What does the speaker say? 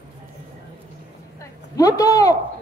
与党。